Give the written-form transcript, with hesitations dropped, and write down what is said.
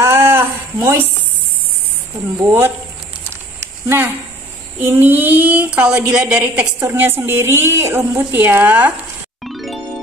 Moist, lembut. Nah, ini kalau dilihat dari teksturnya sendiri lembut ya.